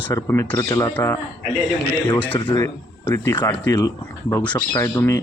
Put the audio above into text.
सर्पमित्र त्याला आता व्यवस्थित रीती काढतील. बघू शकताय तुम्ही.